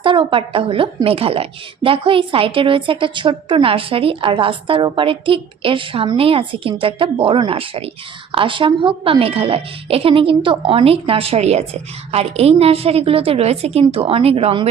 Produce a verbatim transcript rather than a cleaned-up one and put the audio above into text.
রাস্তার ওপারটা হলো মেঘালয়। দেখো, এই সাইডে রয়েছে একটা ছোট্ট নার্সারি, আর রাস্তার ওপারে ঠিক এর সামনেই আছে কিন্তু একটা বড় নার্সারি। আসাম হোক বা মেঘালয়, এখানে কিন্তু অনেক নার্সারি আছে। আর এই নার্সারিগুলোতে রয়েছে কিন্তু অনেক রং।